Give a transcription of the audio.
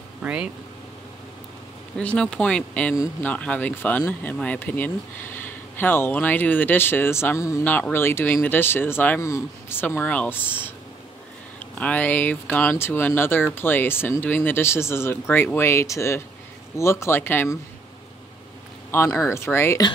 Right? There's no point in not having fun, in my opinion. Hell, when I do the dishes, I'm not really doing the dishes. I'm somewhere else. I've gone to another place, and doing the dishes is a great way to look like I'm on Earth, right?